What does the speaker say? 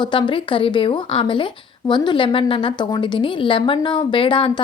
ಕೊತ್ತಂಬರಿ, ಕರಿಬೇವು, ಆಮೇಲೆ ಒಂದು ಲೆಮನ್ನನ್ನು ತೊಗೊಂಡಿದ್ದೀನಿ. ಲೆಮನ್ ಬೇಡ ಅಂತ.